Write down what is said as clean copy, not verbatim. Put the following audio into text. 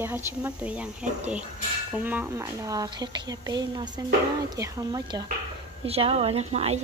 Họ chỉ mất tuổi dạng hết chị cũng mong mà là khi khi bé nó sinh ra chị không mất cho giáo ở nó mãi.